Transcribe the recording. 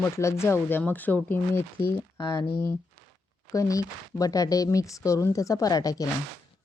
म्हटलं जाऊ द्या. मग शेवटी मेथी आणि कणिक बटाटे मिक्स करून त्याचा पराठा केला.